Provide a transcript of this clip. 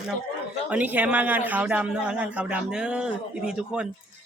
เนาะวันนี้แขมางานขาวดำเนาะงานขาวดำเด้อพี่ๆทุกคน